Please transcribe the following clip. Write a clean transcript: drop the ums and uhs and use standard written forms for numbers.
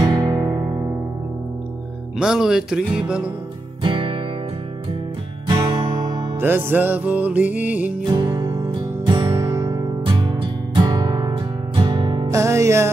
Malo je tribalo da zavolim nju, a ja.